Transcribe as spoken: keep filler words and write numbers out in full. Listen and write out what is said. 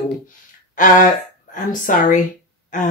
Uh, I'm sorry.